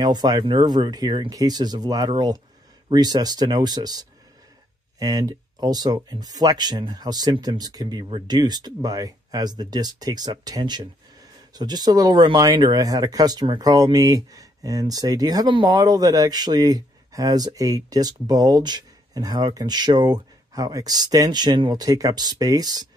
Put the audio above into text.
L5 nerve root here in cases of lateral recess stenosis, and also inflexion, how symptoms can be reduced by as the disc takes up tension. So just a little reminder, I had a customer call me and say, do you have a model that actually has a disc bulge and how it can show how extension will take up space?